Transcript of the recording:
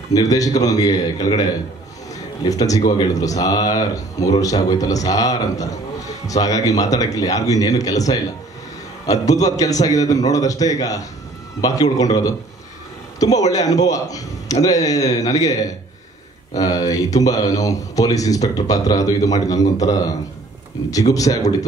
ನಿರ್ದೇಶಕರು ನನಗೆ ಕೆಳಗಡೆ ಲಿಫ್ಟಲ್ಲಿ ಸಿಗುವಾಗ ಹೇಳಿದ್ರು, ಸಾರ್ 3 ವರ್ಷ ಆಗೋಯ್ತಲ್ಲ ಸಾರ್ ಅಂತ. ಸೊ ಹಾಗಾಗಿ ಮಾತಾಡೋಕ್ಕಿಲ್ಲ, ಯಾರಿಗೂ ಇನ್ನೇನು ಕೆಲಸ ಇಲ್ಲ. ಅದ್ಭುತವಾದ ಕೆಲಸ ಆಗಿದೆ, ಅದನ್ನು ನೋಡೋದಷ್ಟೇ ಈಗ ಬಾಕಿ ಉಳ್ಕೊಂಡಿರೋದು. ತುಂಬ ಒಳ್ಳೆಯ ಅನುಭವ. ಅಂದರೆ ನನಗೆ ಈ ತುಂಬ ಏನು ಪೊಲೀಸ್ ಇನ್ಸ್ಪೆಕ್ಟರ್ ಪಾತ್ರ ಅದು ಇದು ಮಾಡಿ ನನಗೊಂಥರ ಜಿಗುಪ್ಸೆ ಆಗ್ಬಿಟ್ಟಿತ್ತು.